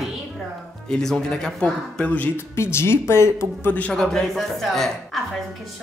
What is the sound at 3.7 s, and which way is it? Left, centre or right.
Speech, centre.